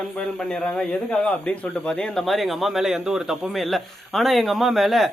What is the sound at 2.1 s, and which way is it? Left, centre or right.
A man's voice, centre.